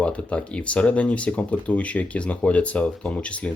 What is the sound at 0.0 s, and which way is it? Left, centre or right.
Speech, centre.